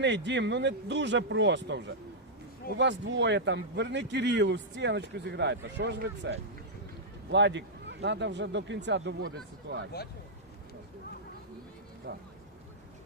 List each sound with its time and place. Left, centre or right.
0.0 s a man's voice: right
12.1 s a man's voice: right